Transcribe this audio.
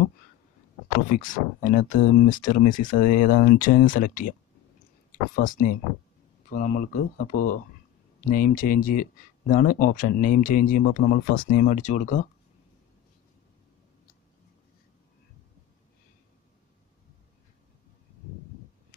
Prefix, അതിനകത്ത് mister Mrs അത് ഏതാണെന്ന് വെച്ചാൽ സെലക്ട് ചെയ്യാം. ഫസ്റ്റ് നെയിം ഇപ്പോൾ നമ്മൾക്ക് അപ്പോൾ നെയിം ചേഞ്ച്, ഇതാണ് option. Name change ചെയ്യുമ്പോൾ അപ്പോൾ നമ്മൾ ഫസ്റ്റ് നെയിം അടിച്ചു കൊടുക്കുക.